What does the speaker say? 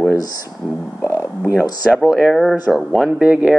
Was, several errors or one big error.